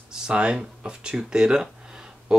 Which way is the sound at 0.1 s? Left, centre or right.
Centre.